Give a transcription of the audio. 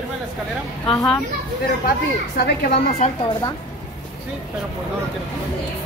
La escalera. Ajá. Pero papi, sabe que va más alto, ¿verdad? Sí, pero pues no lo quiero.